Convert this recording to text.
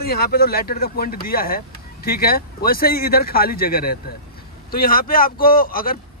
यहाँ पे तो लाइटर का पॉइंट दिया है, ठीक है, वैसे ही इधर खाली जगह रहता है। तो यहाँ पे आपको अगर